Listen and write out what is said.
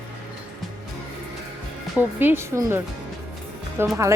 খুবই সুন্দর, তো ভালো।